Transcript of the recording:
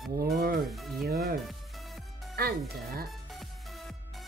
Or, ear, 按着。